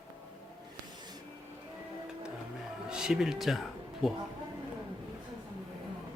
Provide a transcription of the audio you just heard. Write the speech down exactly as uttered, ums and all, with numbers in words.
그 다음에 십일자 부엌.